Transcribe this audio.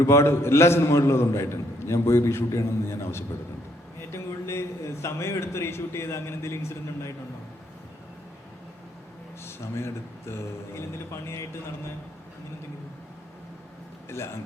ഒരുപാട് എല്ലാ സിനിമകളിലും അതുണ്ടായിട്ടുണ്ട്. ഞാൻ പോയി റീഷൂട്ട് ചെയ്യണമെന്ന് ഞാൻ ആവശ്യപ്പെട്ടിട്ടുണ്ട്. ഏറ്റവും കൂടുതൽ സമയമെടുത്ത് റീഷൂട്ട് ചെയ്ത് അങ്ങനെ എന്തെങ്കിലും ഇൻസിഡന്റ് ഉണ്ടായിട്ടുണ്ടോ? സമയമെടുത്ത് അല്ലെങ്കിൽ എന്തെങ്കിലും ഫണിയായിട്ട് നടന്ന അങ്ങനെ എന്തെങ്കിലും? ഇല്ല.